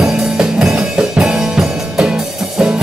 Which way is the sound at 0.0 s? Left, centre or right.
Centre.